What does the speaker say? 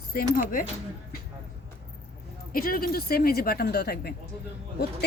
Same হবে, এটারও কিন্তু সেম, এই যে বাটাম দেওয়া থাকবে। প্রত্যেক।